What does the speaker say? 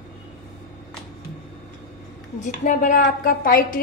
जितना बड़ा आपका पाई।